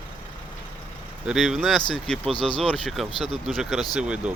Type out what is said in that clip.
Рівнесенький, по зазорчикам, все тут дуже красиво і добре.